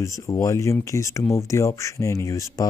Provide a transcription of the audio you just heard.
Use volume keys to move the option and use power.